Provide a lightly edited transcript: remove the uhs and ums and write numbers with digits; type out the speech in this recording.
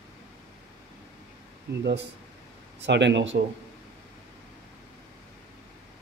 10, 950।